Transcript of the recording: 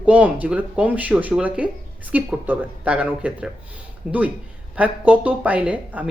কম, যেগুলো কম শিওর সেগুলোকে স্কিপ করতে হবে দাগানোর ক্ষেত্রে। দুই, ভাই কত পাইলে আমি